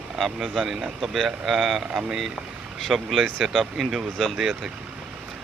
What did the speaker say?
আমরা জানি না, তবে আমি সবগুলাই set up individual দিয়ে থাকি।